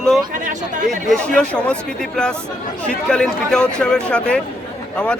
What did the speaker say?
এই দেশীয় সংস্কৃতি প্লাস শীতকালীন পিঠা উৎসবের সাথে আমাদের।